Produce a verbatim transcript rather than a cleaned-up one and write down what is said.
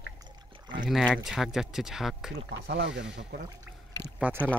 এখানে এক ঝাঁক যাচ্ছে, ঝাঁক। পাছা লাল কেন সব কটা? পাছা লাল।